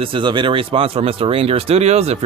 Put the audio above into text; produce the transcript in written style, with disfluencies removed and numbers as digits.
This is a video response from Mr. Reindeer Studios. If